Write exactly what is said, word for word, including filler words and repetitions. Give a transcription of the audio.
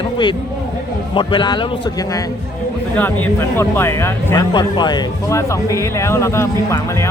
นกหวีด หมดเวลาแล้วรู้สึกยังไง สุดยอดพี่เหมือนปลดปล่อยครับ เหมือนปลดปล่อย เพราะว่า สอง ปีที่แล้วเราก็ผิดหวังมาแล้ว